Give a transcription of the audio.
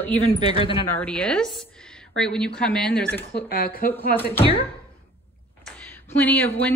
Even bigger than it already is. Right when you come in, there's a coat closet here. Plenty of windows.